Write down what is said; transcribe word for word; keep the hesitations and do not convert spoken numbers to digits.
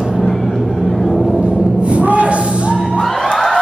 Fresh!